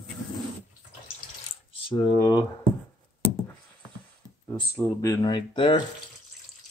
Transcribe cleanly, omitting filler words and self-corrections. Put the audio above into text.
So this little bin right there.